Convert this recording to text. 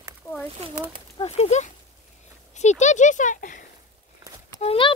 Ouais, ça va. Parce que ça, c'est peut-être juste un arbre.